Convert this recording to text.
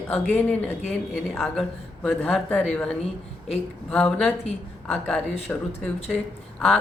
Again and again એને આગળ વધારતા રહેવાની એક ભાવનાથી આ કાર્ય શરૂ થયું છે. આ.